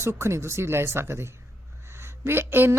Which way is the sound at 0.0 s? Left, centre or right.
Right.